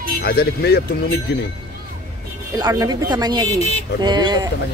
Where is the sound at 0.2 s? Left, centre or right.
Left.